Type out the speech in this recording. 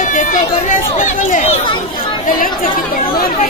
Te to ba rest ko le. Le lam cha ki tong non.